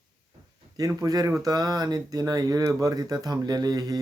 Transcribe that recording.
तीन पुजारी होता आणि तिनं येळभर तिथं थांबलेले ही.